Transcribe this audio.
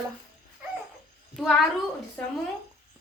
तू आरू समू.